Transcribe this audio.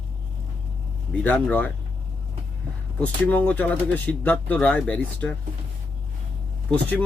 বিধান রয়। পশ্চিমবঙ্গ চালাতে সিদ্ধার্থ রায় ব্যারিস্টার। পশ্চিম।